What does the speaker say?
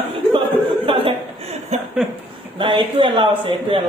নাই, এইটো এলাউ আছে, এইটো।